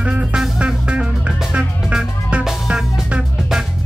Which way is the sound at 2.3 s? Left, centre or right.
Right.